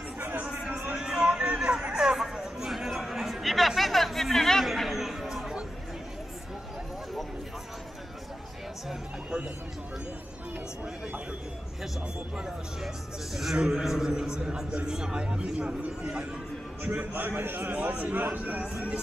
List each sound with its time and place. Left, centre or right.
0.2 s chatter: right
0.9 s a sound: centre
2.1 s chatter: centre
12.4 s a man's voice: centre
16.8 s a man's voice: right